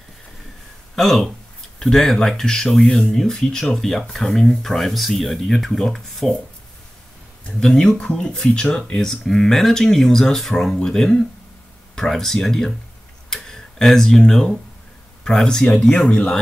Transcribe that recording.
Hello, today I'd like to show you a new feature of the upcoming privacyIDEA 2.4. The new cool feature is managing users from within privacyIDEA. As you know, privacyIDEA